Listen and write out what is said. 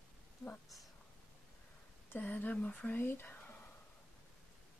That's dead, I'm afraid.